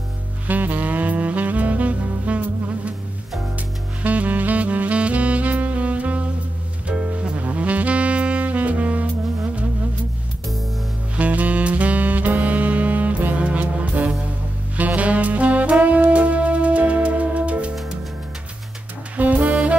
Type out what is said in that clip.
(no speech)